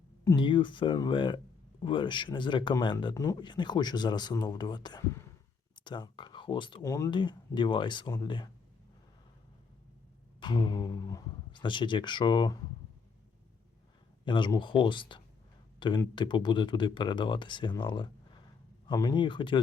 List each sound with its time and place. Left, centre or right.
0.3 s speech: centre
10.4 s speech: centre
14.3 s speech: centre